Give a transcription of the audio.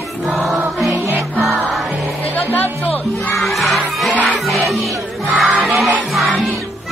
موقع کاره. صدا کم شد. دست.